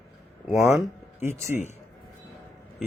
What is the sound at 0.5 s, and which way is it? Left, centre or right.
Speech, centre.